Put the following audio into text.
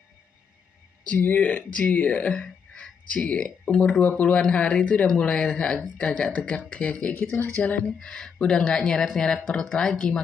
Cie, cie, cie. Umur 20-an hari itu udah mulai agak tegak ya, kayak gitulah jalannya. Udah nggak nyeret-nyeret perut lagi.